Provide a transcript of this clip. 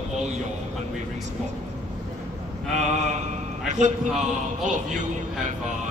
All your unwavering support. I hope all of you have